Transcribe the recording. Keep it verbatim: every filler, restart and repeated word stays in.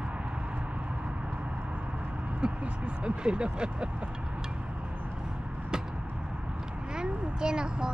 Si Santi naman. I'm gonna hold.